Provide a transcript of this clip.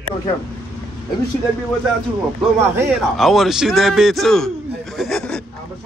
On camera. Let me shoot that bitch one time too. I'm gonna blow my hand off. I want to shoot that bitch too. Hey,